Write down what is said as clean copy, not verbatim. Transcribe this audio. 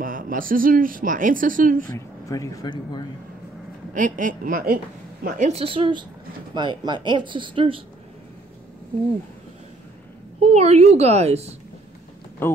My scissors, my ancestors. Freddy, Freddy, Freddy, where are you? My ancestors, my ancestors. Ooh. Who are you guys? Oh.